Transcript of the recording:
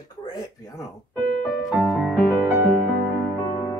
Great piano.